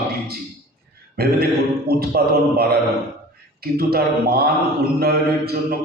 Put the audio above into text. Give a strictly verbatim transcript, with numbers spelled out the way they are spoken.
দিয়েছি। ভেবে দেখুন, উৎপাদন বাড়ানো, কিন্তু তার মান উন্নয়নের জন্য।